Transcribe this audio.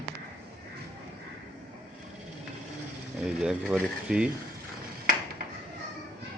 এই যে একেবারে ফ্রি।